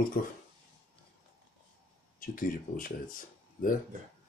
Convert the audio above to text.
Четыре получается, да? Да.